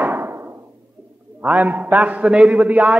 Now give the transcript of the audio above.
I am fascinated with the